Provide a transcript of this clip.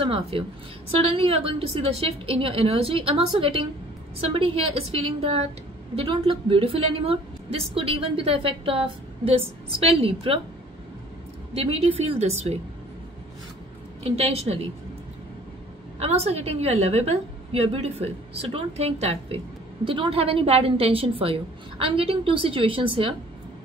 Some of you, suddenly you are going to see the shift in your energy. I'm also getting somebody here is feeling that they don't look beautiful anymore. This could even be the effect of this spell, Libra. They made you feel this way intentionally. I'm also getting you are lovable, you are beautiful. So don't think that way. They don't have any bad intention for you. I'm getting two situations here.